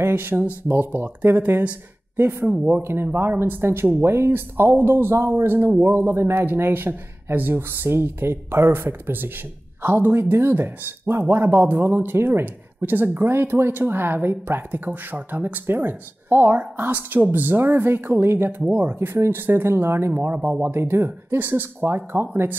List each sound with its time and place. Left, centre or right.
0.0 s speech: right
18.7 s speech: right
18.9 s speech: right